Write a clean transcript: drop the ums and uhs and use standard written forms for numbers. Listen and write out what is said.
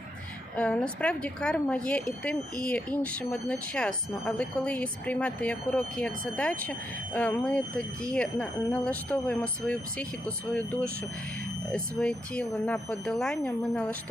Насправді карма є і тим, і іншим одночасно, але коли її сприймати як урок і як задачу, ми тоді налаштовуємо свою психіку, свою душу, своє тіло на подолання, ми налаштовуємо.